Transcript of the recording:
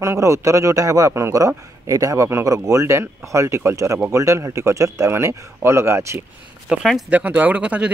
ଆପଣଙ୍କର ଉତ୍ତର ଯେଉଁଟା ହେବ ଆପଣଙ୍କର, ଏଇଟା ହେବ ଆପଣଙ୍କର ଗୋଲ୍ଡେନ୍ ହର୍ଟିକଲଚର ହେବ। ଗୋଲ୍ଡେନ୍ ହର୍ଟିକଲଚର ତାର ମାନେ ଅଲଗା ଅଛି। ତ ଫ୍ରେଣ୍ଡସ୍, ଦେଖନ୍ତୁ, ଆଉ ଗୋଟେ କଥା ଯଦି।